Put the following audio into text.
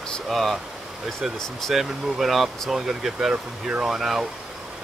Like I said, there's some salmon moving up. It's only going to get better from here on out.